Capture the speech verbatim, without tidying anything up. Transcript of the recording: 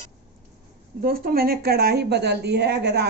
दोस्तों मैंने कढ़ाई बदल दी है। अगर आप।